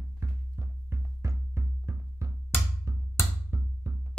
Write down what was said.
(no speech)